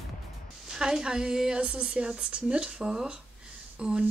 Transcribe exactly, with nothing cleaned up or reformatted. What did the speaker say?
Hi, hi, es ist jetzt Mittwoch und